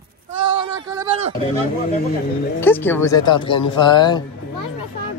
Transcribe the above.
Oh, on a encore le ballon! Qu'est-ce que vous êtes en train de faire? Moi, je me fais un